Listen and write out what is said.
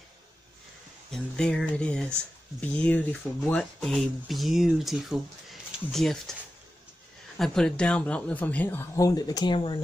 And there it is. Beautiful. What a beautiful gift. I put it down, but I don't know if I'm holding it the camera or not.